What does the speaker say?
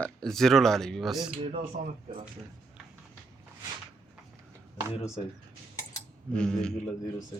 Zero লালি বাস। এটাও চমৎকার আছে, জিরো সাইজ। এগুলো জিরো সাইজ।